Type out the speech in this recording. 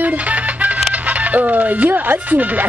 Yeah, I've seen a black